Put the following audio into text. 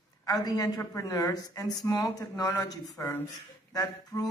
Are the entrepreneurs and small technology firms that prove.